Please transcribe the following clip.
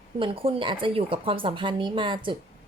เหมือนคุณอาจจะอยู่กับความสัมพันธ์นี้มาจุด